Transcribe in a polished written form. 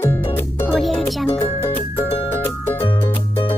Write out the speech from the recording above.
Audio Jungle.